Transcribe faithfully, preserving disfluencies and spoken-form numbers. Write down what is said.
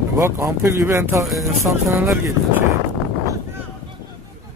Bak ampul gibi enta- enstantaneler geliyor. Şey.